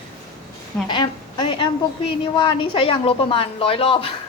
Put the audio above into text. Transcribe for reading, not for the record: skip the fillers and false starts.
แอมเอ้ยแอมพวกพี่นี่ว่านี่ใช้ยางลบประมาณ100 รอบ